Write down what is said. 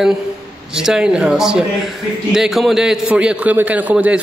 Steinhaus. Yeah. They accommodate for, yeah, can accommodate.